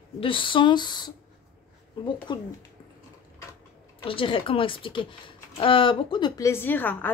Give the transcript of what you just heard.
de sens, beaucoup de, je dirais, comment expliquer, beaucoup de plaisir à